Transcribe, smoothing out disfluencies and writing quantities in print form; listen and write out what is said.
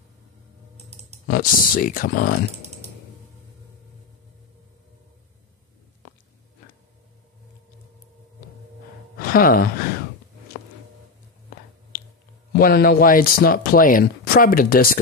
Let's see, come on. Huh. Wanna know why it's not playing? Probably the disc.